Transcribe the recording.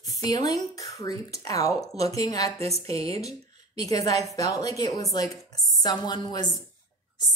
Feeling creeped out looking at this page because I felt like it was like someone was